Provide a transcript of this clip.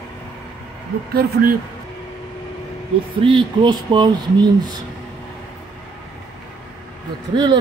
Look carefully. The three crossbars means the trailer.